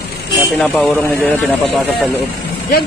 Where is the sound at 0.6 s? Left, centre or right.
Centre.